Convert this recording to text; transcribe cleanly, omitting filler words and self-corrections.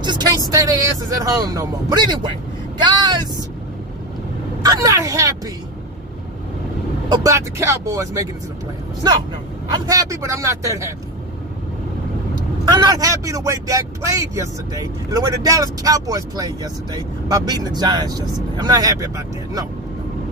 Just can't stay their asses at home no more. But anyway, guys, I'm not happy about the Cowboys making it to the playoffs. No. I'm happy, but I'm not that happy. I'm not happy the way Dak played yesterday and the way the Dallas Cowboys played yesterday by beating the Giants yesterday. I'm not happy about that. No.